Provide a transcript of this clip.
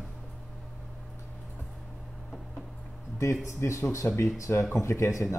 This looks a bit complicated.